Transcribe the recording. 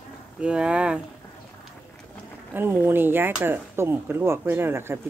เกลือ อันหมูนี่ยายก็ต้มก็ลวกไว้แล้วล่ะค่ะพี่